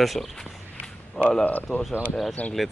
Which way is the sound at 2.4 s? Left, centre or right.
Left.